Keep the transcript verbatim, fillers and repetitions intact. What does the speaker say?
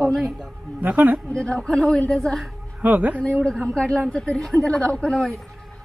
नाही. दाखव ना. उद्या दवाखाना होईल त्याचा. हो का? त्यानं एवढं घाम काढला आमचा, तरी पण त्याला दवाखाना होईल.